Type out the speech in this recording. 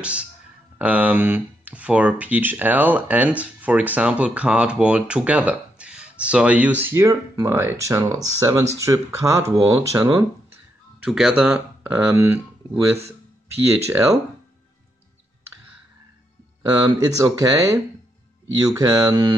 For PHL and, for example, Cardwall together. So I use here my channel 7 strip Cardwall channel together with PHL. It's okay. You can